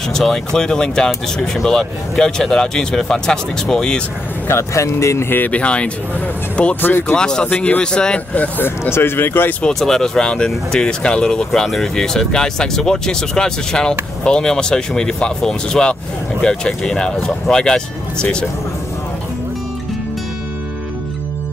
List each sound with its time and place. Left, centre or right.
0.1 s speech: centre
4.5 s speech: left
5.3 s speech: left
6.8 s speech: left
7.2 s speech: centre
7.4 s speech: left
7.8 s speech: centre
8.5 s speech: left
9.8 s speech: centre